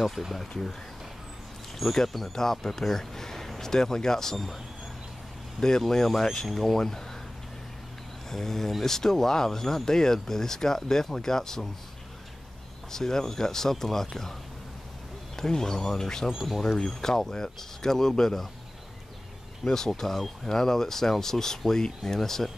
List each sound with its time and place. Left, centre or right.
0.5 s speech: centre
1.8 s speech: centre
5.6 s speech: centre
8.3 s speech: centre
12.9 s speech: centre
15.3 s speech: centre
16.3 s speech: centre
16.6 s speech: centre
19.6 s speech: centre